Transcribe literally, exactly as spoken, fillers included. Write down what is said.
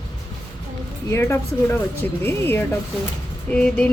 Ear tops కూడా వచ్చింది. Ear tops ఈ దీని.